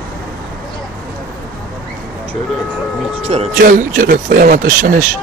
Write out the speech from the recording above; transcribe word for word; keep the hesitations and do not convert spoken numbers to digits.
Csörög, vagy mit? Csörög. Csörög, csörög folyamatosan, és.